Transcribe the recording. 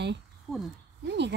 พุ่น อยู่นี่ก็